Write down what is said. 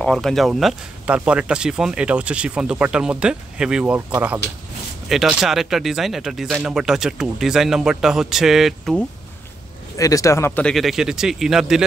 Organza ওড়নার। তারপর একটা শিফন, এটা হচ্ছে শিফন দোপাট্টার মধ্যে হেভি ওয়ার্ক করা হবে। এটা হচ্ছে আরেকটা ডিজাইন, এটা ডিজাইন নাম্বারটা হচ্ছে 2, ডিজাইন নাম্বারটা হচ্ছে 2। এই ড্রেসটা এখন আপনাদেরকে দেখিয়ে দিচ্ছি। ইনার দিলে